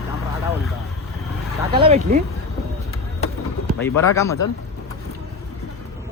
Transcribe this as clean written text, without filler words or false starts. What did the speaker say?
जाम राडा बोलता. काकाला भेटली भाई, बरा काम चल.